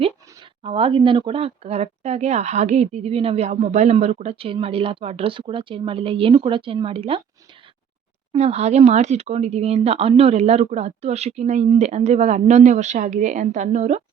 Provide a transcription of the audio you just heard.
ಆವಾಗಿಂದನೂ ಕೂಡ ಕರೆಕ್ಟಾಗಿ ಹಾಗೇ ಇಟ್ಟಿದ್ದೀವಿ. ನಾವು ಯಾವ ಮೊಬೈಲ್ ನಂಬರು ಕೂಡ ಚೇಂಜ್ ಮಾಡಿಲ್ಲ ಅಥವಾ ಅಡ್ರೆಸ್ಸು ಕೂಡ ಚೇಂಜ್ ಮಾಡಿಲ್ಲ, ಏನೂ ಕೂಡ ಚೇಂಜ್ ಮಾಡಿಲ್ಲ. ನಾವು ಹಾಗೆ ಮಾಡಿಸಿಟ್ಕೊಂಡಿದ್ದೀವಿ ಅಂತ ಅನ್ನೋರೆಲ್ಲರೂ ಕೂಡ 10 ವರ್ಷಕ್ಕಿಂತ ಹಿಂದೆ, ಅಂದರೆ ಇವಾಗ 11ನೇ ವರ್ಷ ಆಗಿದೆ ಅಂತ ಅನ್ನೋರು.